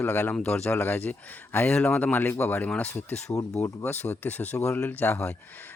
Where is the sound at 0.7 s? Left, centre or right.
Left.